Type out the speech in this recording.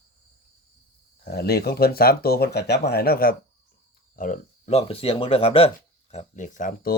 เลขของเพิ่นสามตัวเพิ่นก็จับมาให้นะครับ เอาลองไปเสี่ยงเบิ่งเด้อครับเด้อครับเลขสามตัว